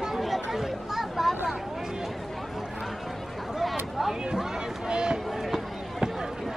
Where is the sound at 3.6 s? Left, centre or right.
Centre.